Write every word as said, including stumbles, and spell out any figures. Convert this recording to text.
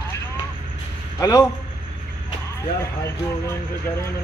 Hello यार, हाथ जोड़ रहे हैं उनसे कह रहे हैं।